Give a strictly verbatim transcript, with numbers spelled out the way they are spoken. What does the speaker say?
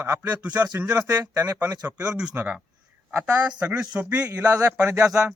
आपले तुषार सिंचन असते, त्याने पाणी शक्यतो देऊच नका. आता सगळी सोपी इलाज आहे पाणी द्यायचा.